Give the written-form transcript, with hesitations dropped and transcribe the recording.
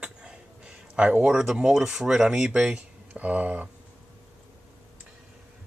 I ordered the motor for it on eBay.